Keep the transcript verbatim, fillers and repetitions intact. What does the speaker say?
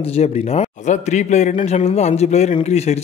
இருந்துச்சு அப்படின்னா, அதாவது த்ரீ பிளேயர் ரிட்டன்ஷன்லேருந்து அஞ்சு பிளேயர் இன்க்ரீஸ் ஆயிருச்சு.